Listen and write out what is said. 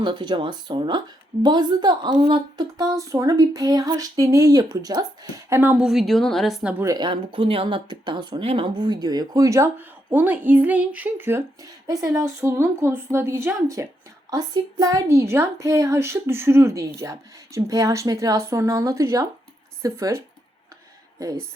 Anlatacağım az sonra. Bazı da anlattıktan sonra bir pH deneyi yapacağız. Hemen bu videonun arasına buraya, yani bu konuyu anlattıktan sonra hemen bu videoya koyacağım. Onu izleyin çünkü mesela solunum konusunda diyeceğim ki asitler diyeceğim pH'ı düşürür diyeceğim. Şimdi pH metre az sonra anlatacağım. 0.